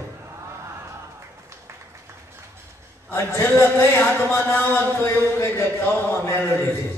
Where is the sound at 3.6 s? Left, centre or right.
Left.